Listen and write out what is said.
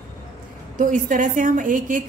तो इस तरह से हम एक एक